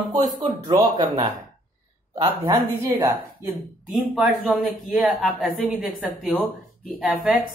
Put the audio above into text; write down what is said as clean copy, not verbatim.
हमको इसको ड्रॉ करना है। तो आप ध्यान दीजिएगा, ये तीन पार्ट्स जो हमने किए, आप ऐसे भी देख सकते हो कि fx।